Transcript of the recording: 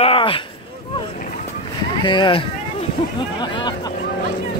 Hang on.